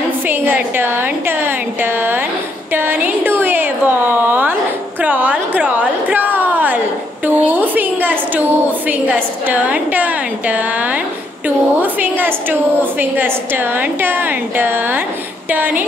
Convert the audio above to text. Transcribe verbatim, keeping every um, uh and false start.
Finger turn, turn, turn, turn into a worm, crawl, crawl, crawl. Two fingers, two fingers, turn, turn, turn. Two fingers, two fingers, turn, turn, turn, turn.